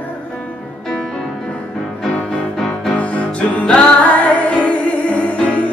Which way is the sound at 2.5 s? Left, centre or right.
Centre.